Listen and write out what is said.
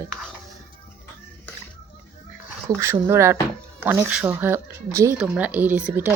খুব সুন্দর আর অনেক সহজেই তোমরা এই রেসিপিটা।